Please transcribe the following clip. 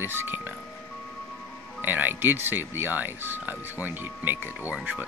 This came out. And I did save the eyes. I was going to make it orange, but